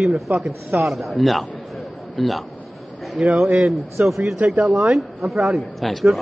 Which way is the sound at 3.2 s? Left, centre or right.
Right.